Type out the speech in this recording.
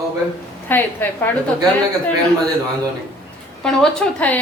થાય થાય, ભાડું તો થાય જ તે ને. ટ્રેનમાં જઈએ તો વાંધો નહીં. પણ ઓછું થાય.